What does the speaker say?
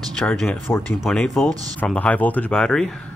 It's charging at 14.8 volts from the high voltage battery.